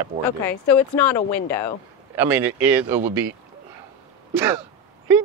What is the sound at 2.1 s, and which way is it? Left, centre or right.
Speech, centre.